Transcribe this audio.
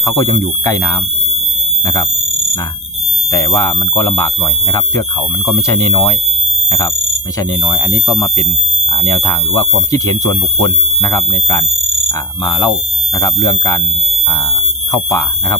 เขาก็ยังอยู่ใกล้น้ำ นะครับนะแต่ว่ามันก็ลำบากหน่อยนะครับเทือกเขามันก็ไม่ใช่น้อยๆนะครับไม่ใช่น้อยๆอันนี้ก็มาเป็นแนวทางหรือว่าความคิดเห็นส่วนบุคคลนะครับในการ มาเล่านะครับเรื่องการ เข้าป่านะครับ